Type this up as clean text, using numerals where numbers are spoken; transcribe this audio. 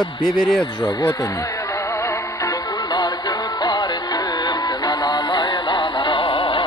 Бевереджа, вот они.